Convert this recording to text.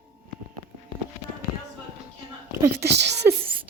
Arkadaşlar sessiz.